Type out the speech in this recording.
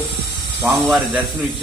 స్వామివారి దర్శనం ఇచ్చి.